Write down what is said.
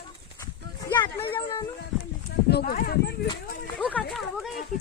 या आतमध्ये जाऊन आणू. नको. ओ काका, हा बघा एक.